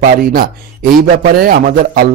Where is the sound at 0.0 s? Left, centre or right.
Right.